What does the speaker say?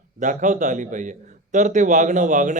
दाखवता आली पाहिजे. तर ते वागणं वागणं.